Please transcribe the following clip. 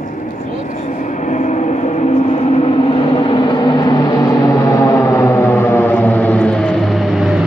(no speech)